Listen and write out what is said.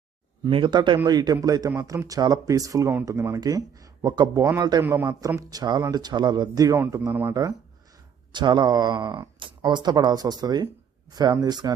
మిగతా టైంలో ఈ టెంపుల్ అయితే మాత్రం చాలా పీస్ఫుల్గా ఉంటుంది మనకి. ఒక్క బోనాల టైంలో మాత్రం చాలా అంటే చాలా రద్దీగా ఉంటుంది అనమాట. చాలా అవస్థపడాల్సి వస్తుంది ఫ్యామిలీస్ కానీ.